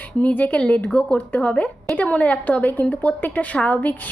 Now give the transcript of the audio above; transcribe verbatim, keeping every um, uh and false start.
নিজেকে let go করতে হবে। এটা মনে রাখতে হবে কিন্তু প্রত্যেকটা স্বাভাবিক।